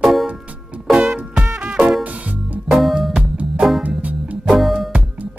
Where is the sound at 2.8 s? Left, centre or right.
Centre.